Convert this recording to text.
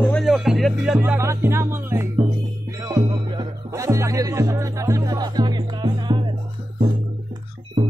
बात ना मन।